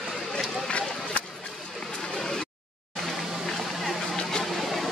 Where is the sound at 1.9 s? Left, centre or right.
Centre.